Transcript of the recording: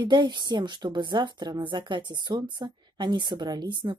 Передай всем, чтобы завтра на закате солнца они собрались на.